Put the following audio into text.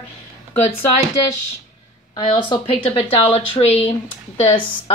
Good side dish. I also picked up at Dollar Tree this